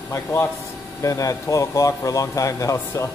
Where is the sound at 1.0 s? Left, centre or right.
Left.